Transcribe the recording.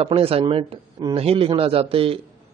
अपने असाइनमेंट नहीं लिखना चाहते।